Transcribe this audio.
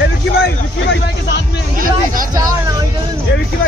विक्की भाई, विक्की भाई के साथ में। ये विक्की भाई।